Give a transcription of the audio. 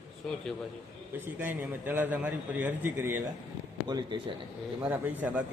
શું થયું પછી? પછી કાંઈ નહીં, અમે તળાજા મારી ઉપર અરજી કરી આવ્યા પોલીસ સ્ટેશને કે મારા પૈસા બાકી.